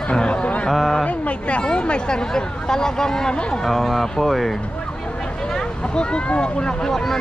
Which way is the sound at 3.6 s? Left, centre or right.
Centre.